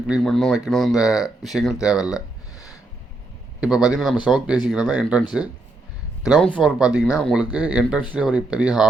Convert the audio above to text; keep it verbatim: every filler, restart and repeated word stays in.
Clean பண்ணணும், வைக்கணும், இந்த விஷயங்கள் தேவையில்லை. இப்போ பார்த்தீங்கன்னா நம்ம சவுத் ஃபேஸிங்கில் தான் entrance. Ground floor பார்த்தீங்கன்னா உங்களுக்கு என்ட்ரன்ஸ்லேயே ஒரு பெரிய ஹால்.